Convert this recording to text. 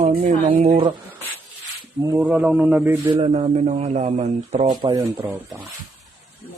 Namin, ang mura. Mura lang nung nabibila namin ng halaman. Tropa yon, tropa.